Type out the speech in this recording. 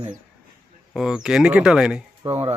Okay, ఎన్ని quintal అయినాయి? సోమవారం.